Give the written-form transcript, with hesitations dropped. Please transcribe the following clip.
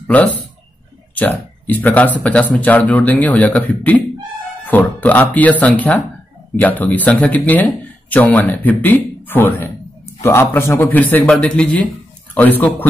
Plus 4, इस प्रकार से 50 में 4 जोड़ देंगे हो जाएगा 54। तो आपकी यह संख्या ज्ञात होगी। संख्या कितनी है? 54 है, 54 है। तो आप प्रश्न को फिर से एक बार देख लीजिए और इसको खुद।